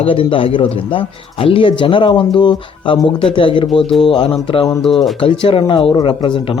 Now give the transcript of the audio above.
ಜಾಗದಿಂದ ಆಗಿರೋದ್ರಿಂದ ಅಲ್ಲಿಯ ಜನರ ಒಂದು ಮುಗ್ಧತೆ ಆಗಿರ್ಬೋದು, ಆನಂತರ ಒಂದು ಕಲ್ಚರನ್ನು ಅವರು ರೆಪ್ರೆಸೆಂಟನ್ನು.